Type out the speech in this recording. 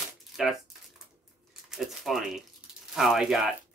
It's funny how I got